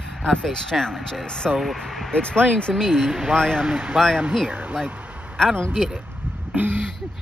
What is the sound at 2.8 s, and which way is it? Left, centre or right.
Speech, centre.